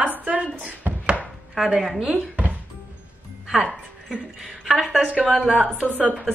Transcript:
Mustard، هذا يعني هات. حنحتاج كمان لصلصة.